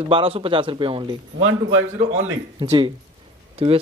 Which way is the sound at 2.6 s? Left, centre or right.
Centre.